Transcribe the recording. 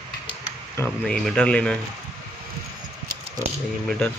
आपने ये मीटर लेना है, आपने ये मीटर।